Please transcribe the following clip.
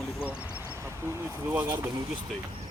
हा पूर्ण हिरवागार धनु दिसतोय.